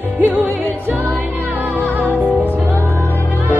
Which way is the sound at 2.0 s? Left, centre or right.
Right.